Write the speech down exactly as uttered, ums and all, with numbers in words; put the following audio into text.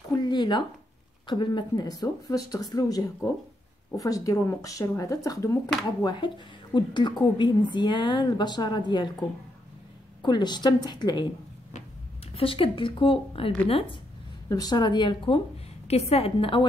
كل ليلة قبل ما تنعسوا فاش تغسلوا وجهكم وفاش ديروا المقشر وهذا، تاخذوا مكعب واحد وتدلكوا به مزيان البشرة ديالكم كلش حتى من تحت العين. فاش كتدلكوا البنات البشرة ديالكم كيساعدنا أول.